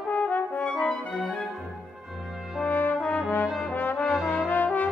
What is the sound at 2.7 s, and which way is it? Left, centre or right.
Brass instrument, left.